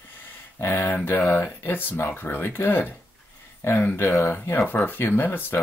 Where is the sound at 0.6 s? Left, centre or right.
Left.